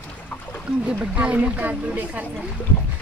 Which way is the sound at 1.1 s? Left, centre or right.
Right.